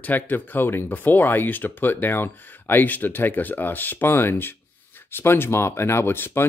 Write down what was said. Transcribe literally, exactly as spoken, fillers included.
Protective coating. Before, I used to put down, I used to take a, a sponge, sponge mop, and I would sponge.